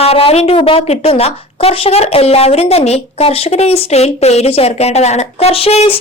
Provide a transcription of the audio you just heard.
6000 രൂപ കിട്ടുന്ന കർഷകർ എല്ലാവരും തന്നെ കർഷക രജിസ്ട്രിയിൽ പേരു ചേർക്കേണ്ടതാണ്. കർഷക.